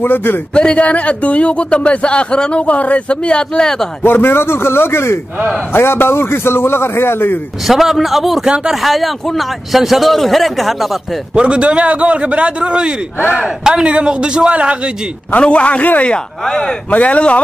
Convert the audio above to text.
Lagula dilay. Berigaana adduunyuu ugu dambaysa, aakhirana uga horraysa miyaad leedahay? War miino dhulka loo geliyey ayaa baabuurkiisa lagula qarxiyaa la yidhi. Shabaabna abuurkan qarxaayaan ku nacay, shanshadooru heragga ha dhabatee. War guddoomiyaha gobolka Banaadir wuxuu yidhi amniga Muqdisho waa la xaqiijiyey. Anugu waxaan qirayaa magaaladu.